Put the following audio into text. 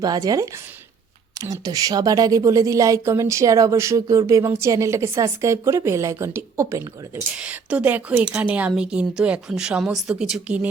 বাজারে। তো সবার আগে বলে দিই, like comment share অবশ্যই করবে এবং চ্যানেলটাকে সাবস্ক্রাইব করে বেল আইকনটি ওপেন করে দেবে। তো দেখো এখানে আমি কিন্তু এখন সমস্ত কিছু কিনে।